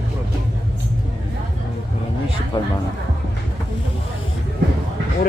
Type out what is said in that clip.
그러면 18만원.